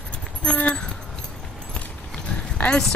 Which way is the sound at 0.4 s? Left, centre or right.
Left.